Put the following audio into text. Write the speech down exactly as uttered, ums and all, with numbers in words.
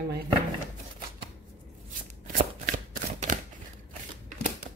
My hand.